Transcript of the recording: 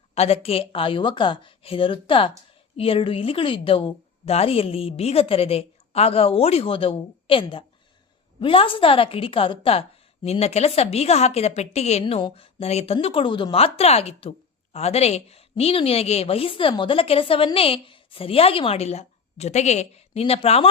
ಅದಕ್ಕೆ ಆ ಯುವಕ ಹೆದರುತ್ತಾ, ಎರಡು ಇಲಿಗಳು ಇದ್ದವು, ದಾರಿಯಲ್ಲಿ ಬೀಗ ತೆರೆದೆ, ಆಗ ಓಡಿ ಹೋದವು ಎಂದ. ವಿಳಾಸದಾರ ಕಿಡಿಕಾರುತ್ತಾ, ನಿನ್ನ ಕೆಲಸ ಬೀಗ ಹಾಕಿದ ಪೆಟ್ಟಿಗೆಯನ್ನು ನನಗೆ ತಂದುಕೊಡುವುದು ಮಾತ್ರ ಆಗಿತ್ತು. ಆದರೆ ನೀನು ನಿನಗೆ ವಹಿಸಿದ ಮೊದಲ ಕೆಲಸವನ್ನೇ ಸರಿಯಾಗಿ ಮಾಡಿಲ್ಲ. ಜೊತೆಗೆ ನಿನ್ನ.